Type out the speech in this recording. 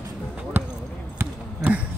俺の。